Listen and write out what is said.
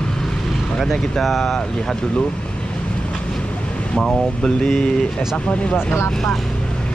Makanya kita lihat dulu. Mau beli es apa nih, Mbak? Kelapa.